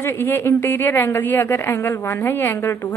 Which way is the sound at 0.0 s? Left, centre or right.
Left.